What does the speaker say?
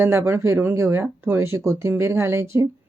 आपण फिरवून घेऊया. थोडीशी कोथिंबीर घालायची.